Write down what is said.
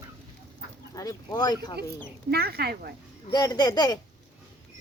আরে ভয় খাবে। না খায় ভয়। দে দে দে।